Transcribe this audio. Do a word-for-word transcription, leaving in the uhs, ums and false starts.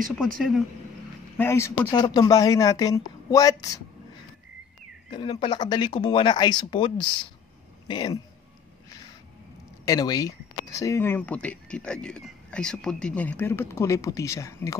Isopods yan, oh. May isopod sa harap ng bahay natin. What? Ganun lang pala kadali kumuha ng isopods. Man. Anyway, kasi yun yung puti. Kita nyo yun. Isopod din yan eh. Pero ba't kulay puti siya? Hindi ko